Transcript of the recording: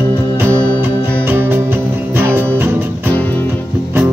(no speech)